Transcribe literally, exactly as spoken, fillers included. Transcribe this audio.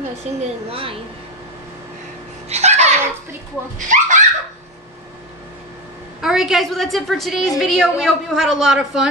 I'm gonna sing it in line. Oh, it's pretty cool. All right, guys, well, that's it for today's video. We hope you had a lot of fun.